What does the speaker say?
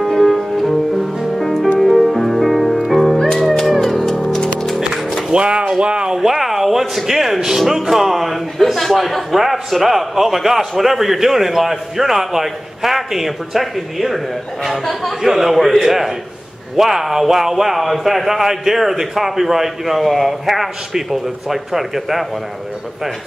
Wow, wow, wow. Once again, ShmooCon, this like wraps it up. Oh my gosh, whatever you're doing in life, if you're not like hacking and protecting the internet, you don't know where it's at. Wow, wow, wow. In fact, I dare the copyright, hash people to like try to get that one out of there, but thanks.